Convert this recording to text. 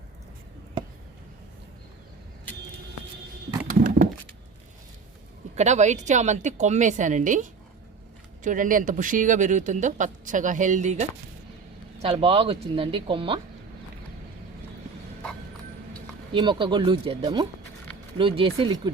ఇక్కడ వైట్ చామంతి కొమ్మేశానండి. చూడండి ఎంత బుషీగా పెరుగుతుందో, పచ్చగా హెల్దీగా చాలా బాగా వచ్చిందండి కొమ్మ. ఈ మొక్క కూడా లూజ్ చేద్దాము. లూజ్ చేసి లిక్విడ్.